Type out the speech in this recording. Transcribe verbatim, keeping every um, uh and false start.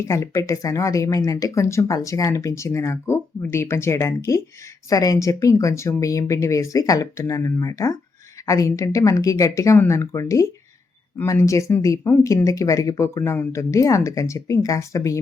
కలిపి పెట్టేశాను. అదేమైందంటే కొంచెం పలచగా అనిపించింది నాకు దీపం చేయడానికి. సరే అని చెప్పి ఇంకొంచెం బియ్యం పిండి వేసి కలుపుతున్నాను అనమాట. అది ఏంటంటే మనకి గట్టిగా ఉందనుకోండి, మనం చేసిన దీపం కిందకి వరిగిపోకుండా ఉంటుంది. అందుకని చెప్పి ఇంకాస్త బియ్యం.